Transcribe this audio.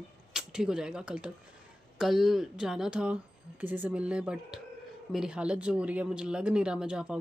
ठीक हो जाएगा कल तक। कल जाना था किसी से मिलने, बट मेरी हालत जो हो रही है मुझे लग नहीं रहा मैं जा पाऊँ।